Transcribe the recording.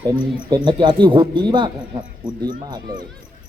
เป็นนักกีฬาที่หุ่นดีมากนะครับหุ่นดีมากเลย